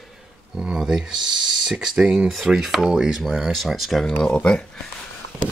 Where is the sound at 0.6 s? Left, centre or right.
Centre.